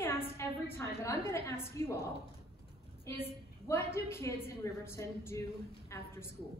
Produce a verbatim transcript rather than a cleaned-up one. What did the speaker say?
Asked every time, but I'm gonna ask you all, is what do kids in Riverton do after school?